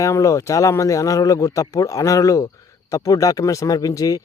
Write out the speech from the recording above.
హయాంలో చాలామంది అనర్హులు తప్పుడు డాక్యుమెంట్స్ సమర్పించి.